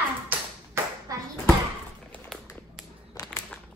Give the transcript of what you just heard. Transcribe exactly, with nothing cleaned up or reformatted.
Palita.